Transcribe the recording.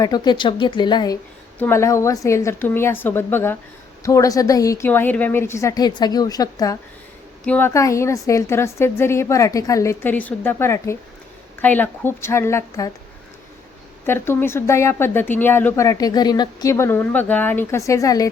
Tomato ketchup घेतलेला आहे. तुम्हाला हवं असेल तर तुम्ही यासोबत बघा थोडंसं दही किंवा हिरव्या मिरचीचा ठेचा घेऊ शकता, किंवा काही नसेल तर रस्तेच जरी हे पराठे खाल्ले तरीसुद्धा पराठे खायला खूप छान लागतात. तर तुम्हीसुद्धा या पद्धतीने आलू पराठे घरी नक्की बनवून बघा आणि कसे झाले.